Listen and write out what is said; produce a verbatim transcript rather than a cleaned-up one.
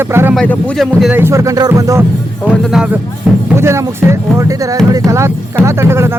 ಪ್ರಾರಂಭ ಆಯಿತು. ಪೂಜೆ ಮುಗಿದಿದೆ. ಈಶ್ವರ್ ಖಂಡ್ರೆ ಅವ್ರು ಬಂದು ಒಂದು ನಾವು ಪೂಜೆನ ಮುಗಿಸಿ ಹೊರಟಿದ್ದಾರೆ. ನೋಡಿ, ಕಲಾ ಕಲಾ ತಂಡಗಳು.